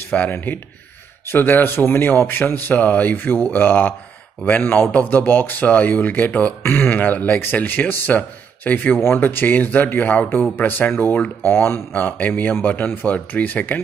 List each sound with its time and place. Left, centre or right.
0.1 s speech: left